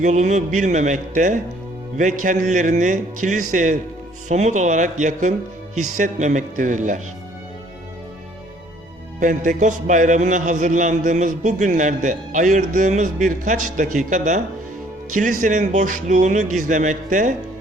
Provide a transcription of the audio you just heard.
Yolunu bilmemekte ve kendilerini kiliseye somut olarak yakın hissetmemektedirler. Pentekost bayramına hazırlandığımız bu günlerde ayırdığımız birkaç dakikada kilisenin boşluğunu gizlemekte.